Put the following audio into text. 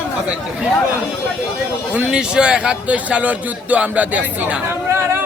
1971 সালের যুদ্ধ আমরা দেখছি না।